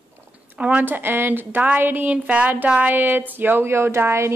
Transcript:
I want to end dieting, fad diets, yo-yo dieting.